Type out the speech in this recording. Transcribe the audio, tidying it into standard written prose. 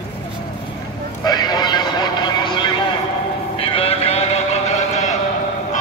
أيها الإخوة المسلمون، إذا كان قد أتى.